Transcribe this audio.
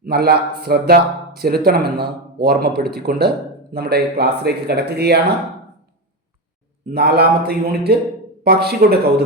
നല്ല ശ്രദ്ധ ചെലുത്തണമെന്ന് ഓർമ്മപ്പെടുത്തിക്കൊണ്ട് നമ്മുടെ ക്ലാസ്സിലേക്ക് കടക്കുകയാണ്. നാലാമത്തെ യൂണിറ്റ്, പക്ഷികളുടെ കൗതുകം.